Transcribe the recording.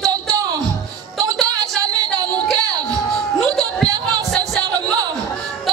Tonton, tonton à jamais dans nos cœurs, nous te pleurons sincèrement.